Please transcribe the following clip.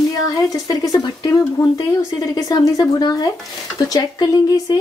लिया है। जिस तरीके से भट्टे में भूनते हैं उसी तरीके से हमने इसे भुना है। तो चेक कर लेंगे इसे।